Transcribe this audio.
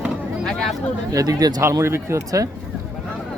এদিক দিয়ে ঝালমুড়ি বিক্রি হচ্ছে।